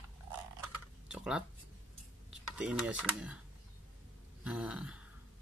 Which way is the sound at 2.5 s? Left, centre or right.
Centre.